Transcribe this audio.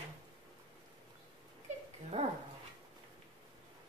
Good girl.